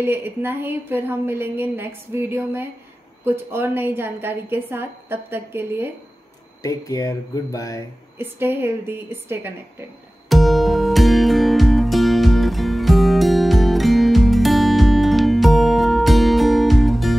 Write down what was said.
लिए इतना ही, फिर हम मिलेंगे नेक्स्ट वीडियो में कुछ और नई जानकारी के साथ। तब तक के लिए take care, good bye, stay healthy, stay connected.